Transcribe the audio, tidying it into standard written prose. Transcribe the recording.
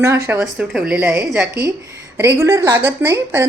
अशा वस्तू ठेवलेल्या आहे, ज्या की रेग्युलर लागत नाही, परंतु.